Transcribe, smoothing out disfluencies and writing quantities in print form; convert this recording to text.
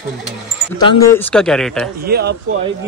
पतंग इसका क्या रेट है? ये आपको आएगी।